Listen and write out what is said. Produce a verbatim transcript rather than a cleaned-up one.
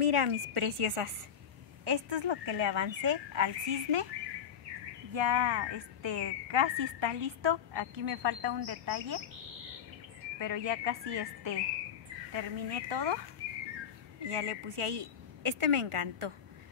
Mira, mis preciosas, esto es lo que le avancé al cisne. Ya este casi está listo. Aquí me falta un detalle, pero ya casi este terminé todo. Ya le puse ahí. Este me encantó.